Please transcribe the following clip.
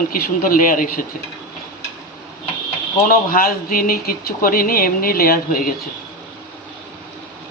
কি সুন্দর লেয়ার এসেছে, কোনো ভাঁজ দিইনি, কিচ্ছু করিনি, এমনি লেয়ার হয়ে গেছে।